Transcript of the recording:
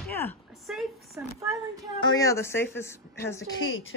Yeah. A safe, some filing cabinets. Oh yeah, the safe has the key too.